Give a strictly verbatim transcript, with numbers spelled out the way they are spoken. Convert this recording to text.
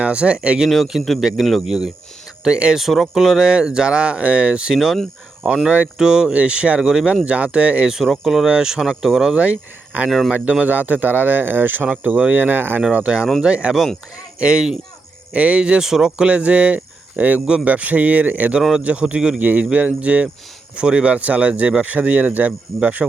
আছে, এগিনেও কিন্তু বেগিন লগিয়ে গই। তো এই চোরকলরে যারা চিনন, অন্যরা একটু শেয়ার করিবেন, যাতে এই চোরকলরে শনাক্ত করা যায় আইনের মাধ্যমে, যাতে তারা শনাক্ত করিয়ে এনে আইনের আওতায় আনন্দ যায়। এবং এই এই যে চোরকলে যে ব্যবসায়ীর এ ধরনের যে ক্ষতি করি গিয়ে, যে পরিবার চালায়, যে ব্যবসা দিয়ে যে ব্যবসা।